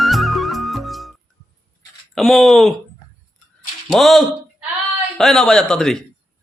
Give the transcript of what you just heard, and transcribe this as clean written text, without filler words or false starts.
মৌ মৌ, এই না বাজার তাড়াতাড়ি।